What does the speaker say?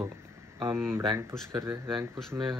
हम rank push कर रहे हैं। रैंक पुश में।